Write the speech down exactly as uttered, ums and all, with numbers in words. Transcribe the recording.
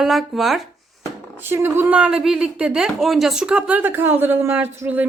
Var. Şimdi bunlarla birlikte de oynayacağız. Şu kapları da kaldıralım Ertuğrul.